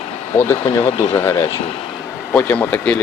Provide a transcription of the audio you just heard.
Подих у нього дуже гарячий. Потім отакий.